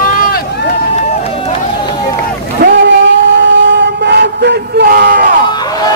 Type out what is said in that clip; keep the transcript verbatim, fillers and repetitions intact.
Salam mahasiswa.